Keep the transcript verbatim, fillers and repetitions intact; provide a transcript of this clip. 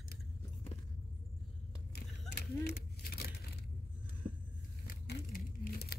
Mm. Mm-mm-mm.